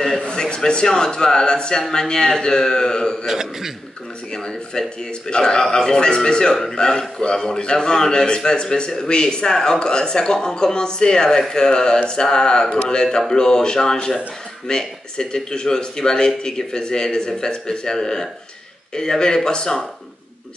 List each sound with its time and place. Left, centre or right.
0.2 s a man's voice: left
3.3 s a man's voice: centre
4.3 s a man's voice: centre